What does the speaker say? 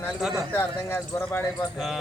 నలుగురు చెప్తే అర్థం కాదు, బుర్ర పాడైపోతుంది.